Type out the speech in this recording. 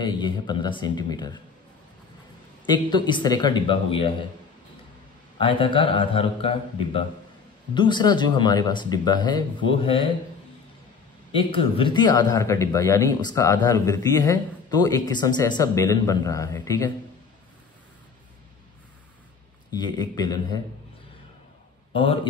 ये है 15 सेंटीमीटर। एक तो इस तरह का डिब्बा हो गया है, आयताकार आधारों का डिब्बा। दूसरा जो हमारे पास डिब्बा है वो है एक वृत्तीय आधार का डिब्बा, यानी उसका आधार वृत्तीय है तो एक किस्म से ऐसा बेलन बन रहा है, ठीक है। ये एक बेलन है और।